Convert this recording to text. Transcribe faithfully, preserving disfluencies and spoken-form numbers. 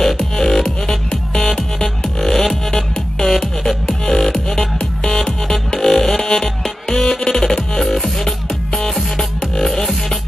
(no speech)